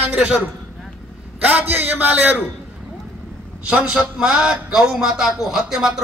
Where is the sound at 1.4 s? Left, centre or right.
Right.